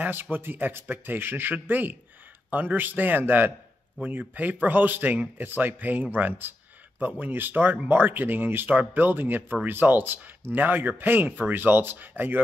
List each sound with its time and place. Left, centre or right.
0.0 s speech: right